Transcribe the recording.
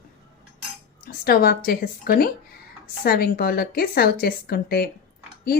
stove off చేసేసుకొని serving బౌల్లోకి serve చేసుకుంటే ఈ